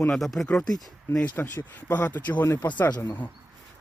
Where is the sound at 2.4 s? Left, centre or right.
Left.